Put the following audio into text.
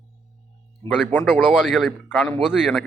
உங்களை போன்ற உளவாளிகளை காணும்போது எனக்கு